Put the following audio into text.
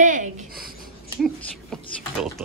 Big. Circle, circle.